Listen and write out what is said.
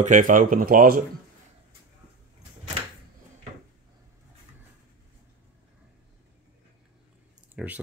Okay if I open the closet? There's the